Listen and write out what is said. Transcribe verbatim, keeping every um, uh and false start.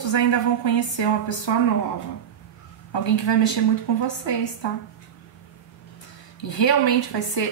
Ainda vão conhecer uma pessoa nova. Alguém que vai mexer muito com vocês, tá? E realmente vai ser.